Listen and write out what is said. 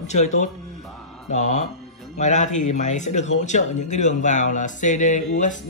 Chơi tốt. Đó. Ngoài ra thì máy sẽ được hỗ trợ những cái đường vào là CD, USB.